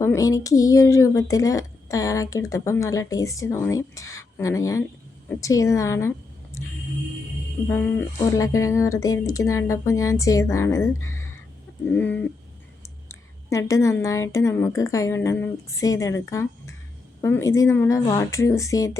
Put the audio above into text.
അപ്പം എനിക്ക് ഈ ഒരു രൂപത്തിൽ തയ്യാറാക്കിയെടുത്തപ്പം നല്ല ടേസ്റ്റ് തോന്നി. അങ്ങനെ ഞാൻ ചെയ്തതാണ്. അപ്പം ഉരുളക്കിഴങ്ങ് വെറുതെ ഇരിക്കുന്ന കണ്ടപ്പോൾ ഞാൻ ചെയ്തതാണിത്. എന്നിട്ട് നന്നായിട്ട് നമുക്ക് കൈ കൊണ്ടൊന്ന് മിക്സ് ചെയ്തെടുക്കാം. അപ്പം ഇത് നമ്മൾ വാട്ടർ യൂസ് ചെയ്യത്തില്ല.